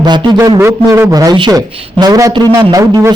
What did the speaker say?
ભાતીગળ લોકમેળો ભરાય છે. નવરાત્રીના 9 દિવસ.